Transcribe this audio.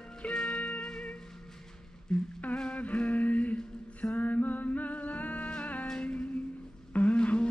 I've had time of my life. I hope.